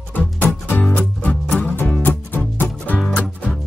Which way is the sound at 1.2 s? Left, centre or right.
Left.